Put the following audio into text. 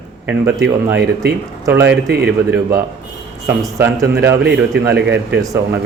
81,920 രൂപ. സംസ്ഥാനത്ത് ഇന്ന് രാവിലെ 24 കാരറ്റ് സ്വർണ്ണ.